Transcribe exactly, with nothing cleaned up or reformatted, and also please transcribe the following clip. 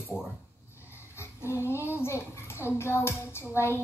For? You use it to go which way.